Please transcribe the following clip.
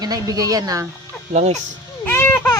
Yun na ibigay yan ah. Langis.